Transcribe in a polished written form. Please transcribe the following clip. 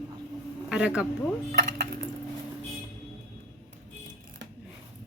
అరకప్పు.